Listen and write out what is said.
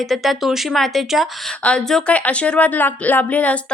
तर त्या तुळशी मातेच्या जो काही आशीर्वाद लाभलेला असतो.